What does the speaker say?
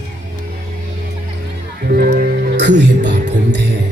คือเฮ็ดบาปผมแท้